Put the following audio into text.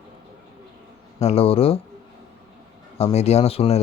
நல்ல ஒரு அமைதியான சூழ்நிலை.